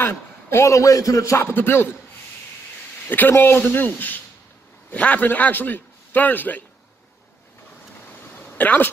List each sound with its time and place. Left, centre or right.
0.0 s a man's voice: left
1.5 s speech: left
3.1 s a man's voice: left
8.5 s speech: left